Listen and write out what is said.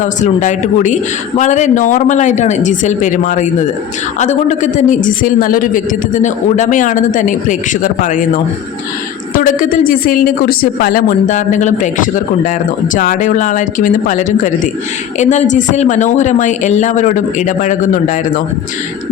ഹൗസിൽ ഉണ്ടായിട്ട് കൂടി വളരെ നോർമലായിട്ടാണ് ജിസേൽ പെരുമാറിയുന്നത്. അതുകൊണ്ടൊക്കെ തന്നെ ജിസേൽ നല്ലൊരു വ്യക്തിത്വത്തിന് ഉടമയാണെന്ന് തന്നെ പ്രേക്ഷകർ പറയുന്നു. തുടക്കത്തിൽ ജിസേലിനെ കുറിച്ച് പല മുൻധാരണകളും പ്രേക്ഷകർക്കുണ്ടായിരുന്നു. ജാടയുള്ള ആളായിരിക്കുമെന്ന് പലരും കരുതി. എന്നാൽ ജിസേൽ മനോഹരമായി എല്ലാവരോടും ഇടപഴകുന്നുണ്ടായിരുന്നു.